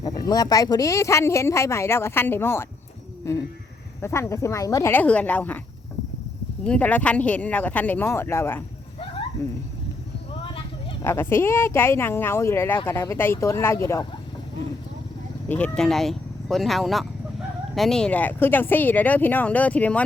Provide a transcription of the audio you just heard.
แล้วเมื่อไปพอดีท่านเห็นไฟใหม่เราก็ท่านได้มอด ก็ท่านก็สิใหม่เมื่อแถวเฮือนเราค่ะ แต่ละท่านเห็นเราก็ท่านได้มอดเราอ่ะ เราก็เสียใจนางเงาอยู่เลยเราก็ได้ไปไต่ต้นเราอยู่ดอก สิเฮ็ดจังไดคนเฮาเนาะ และนี่แหละคือจังซี่แหละเด้อพี่น้องเด้อที่ไปมอน